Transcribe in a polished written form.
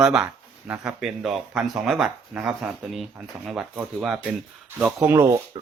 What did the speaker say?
บาทนะครับ เป็นดอก1,200 วัตต์นะครับสำหรับตัวนี้1,200 วัตต์ก็ถือว่าเป็นดอกโครงโล